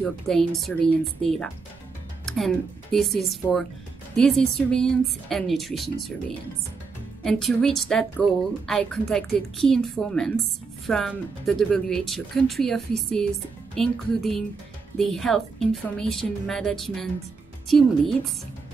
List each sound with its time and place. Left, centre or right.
0.0 s speech: centre
7.2 s speech: centre